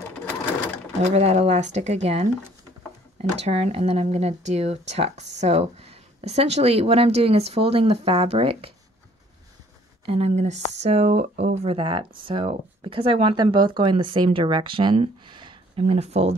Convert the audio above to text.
over that elastic again and turn, and then I'm going to do tucks. So essentially what I'm doing is folding the fabric, and I'm going to sew over that. So because I want them both going the same direction, I'm going to fold.